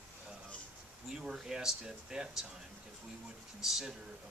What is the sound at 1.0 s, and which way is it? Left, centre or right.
Speech, centre.